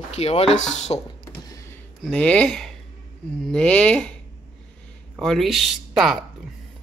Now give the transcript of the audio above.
Porque olha só, né? Né? Olha o estado.